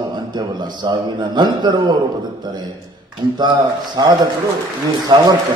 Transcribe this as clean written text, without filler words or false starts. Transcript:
ಅಂತ್ಯವಲ್ಲ, ಸಾವಿನ ನಂತರವೂ ಅವರು ಬದುಕ್ತಾರೆ. ಅಂತ ಸಾಧಕರು ವೀರ್ ಸಾವರ್ಕರ್.